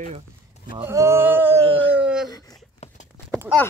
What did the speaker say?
Mapo. Ah.